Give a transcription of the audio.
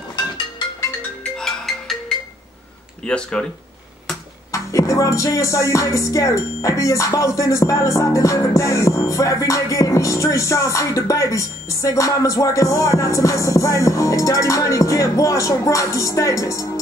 Yes, Cody. Either I'm genius or you niggas scary. Maybe it's both in this balance I deliver daily. For every nigga in these streets trying to feed the babies. The single mama's working hard not to miss a payment. And dirty money get washed on royalty statements.